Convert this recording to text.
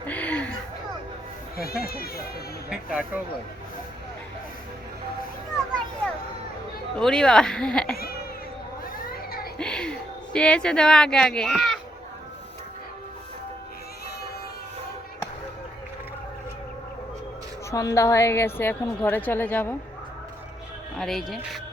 ওরে বাবা, সে এসে দেওয়া আগে আগে। সন্ধ্যা হয়ে গেছে, এখন ঘরে চলে যাব। আর এই যে।